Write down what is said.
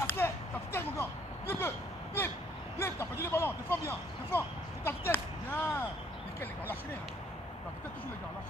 Ta vitesse, mon grand. Dribble, dribble, dribble, t'as perdu le ballon. Défends bien, défends. C'est ta vitesse. Bien. Nickel, les gars, lâchez rien. La vitesse toujours, les gars, lâchez.